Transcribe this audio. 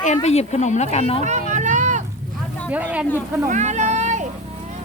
แอนไปหยิบขนมแล้วกันเนาะ เดี๋ยวแอนหยิบขนม มาเลย